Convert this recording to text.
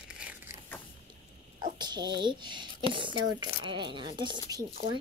Okay, it's so dry right now. This pink one.